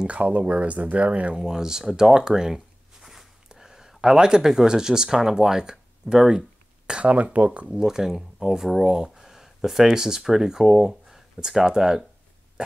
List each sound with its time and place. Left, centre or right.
0.0 s speech: right
1.4 s speech: centre
3.4 s a sound: centre
4.0 s speech: centre
6.9 s speech: right
7.6 s speech: centre
8.9 s speech: centre
12.6 s hiccup: right